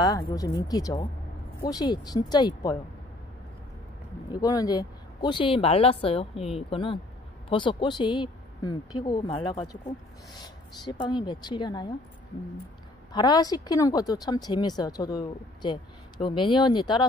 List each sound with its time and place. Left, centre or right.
0.0 s a woman's voice: centre
4.3 s a woman's voice: centre
10.9 s speech: centre
13.1 s a woman's voice: centre